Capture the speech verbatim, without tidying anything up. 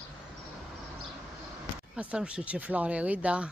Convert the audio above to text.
Asta nu știu ce floare îi, dar.